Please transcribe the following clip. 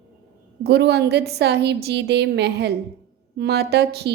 گرو انگد صاحب جی دے محل ماتا۔